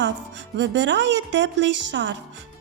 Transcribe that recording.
Вибирає теплий шарф.